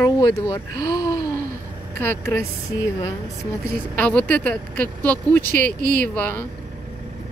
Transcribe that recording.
Второй двор. Как красиво. Смотрите. А вот это как плакучая ива.